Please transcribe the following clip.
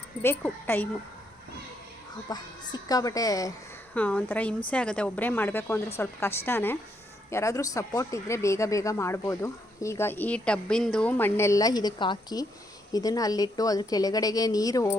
ಬೇಕು ಟೈಮು. ಅಬ್ಬಾ, ಸಿಕ್ಕಾಪಟ್ಟೆ ಒಂಥರ ಹಿಂಸೆ ಆಗುತ್ತೆ. ಒಬ್ಬರೇ ಮಾಡಬೇಕು ಅಂದರೆ ಸ್ವಲ್ಪ ಕಷ್ಟನೇ. ಯಾರಾದರೂ ಸಪೋರ್ಟ್ ಇದ್ದರೆ ಬೇಗ ಬೇಗ ಮಾಡ್ಬೋದು. ಈಗ ಈ ಟಬ್ಬಿಂದು ಮಣ್ಣೆಲ್ಲ ಇದಕ್ಕೆ ಹಾಕಿ, ಇದನ್ನು ಅಲ್ಲಿಟ್ಟು ಅದ್ರ ಕೆಳಗಡೆಗೆ ನೀರು.